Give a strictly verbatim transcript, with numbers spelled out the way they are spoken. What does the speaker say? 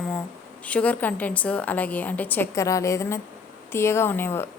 Sugar contents అలాగే అంటే చక్కెర లేదన్నా తీయగా ఉండే.